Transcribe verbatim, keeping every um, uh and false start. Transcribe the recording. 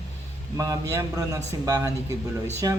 Mga miyembro ng simbahan ni Quiboloy. Siyempre,